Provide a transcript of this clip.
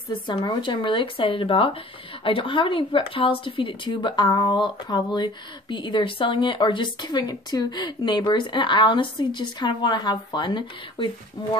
This summer, which I'm really excited about. I don't have any reptiles to feed it to, but I'll probably be either selling it or just giving it to neighbors. And I honestly just kind of want to have fun with more.